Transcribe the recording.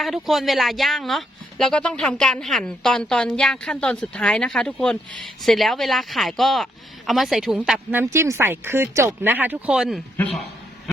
ทุกคนเวลาย่างเนาะเราก็ต้องทำการหั่นตอนย่างขั้นตอนสุดท้ายนะคะ ทุกคนเสร็จแล้วเวลาขายก็เอามาใส่ถุงตักน้ำจิ้มใส่คือจบนะคะ ทุกคน